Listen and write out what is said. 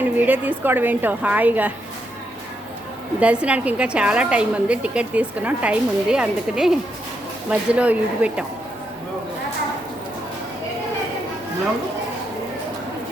Video తీసుకోవడం ఏంటో హాయిగా. దర్శనానికి ఇంకా చాలా టైం ఉంది, టికెట్ తీసుకున్నాం, టైం ఉంది, అందుకని మధ్యలో ఇది పెట్టాం.